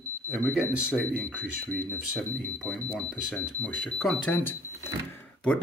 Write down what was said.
And we're getting a slightly increased reading of 17.1% moisture content. But